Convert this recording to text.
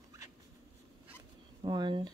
1,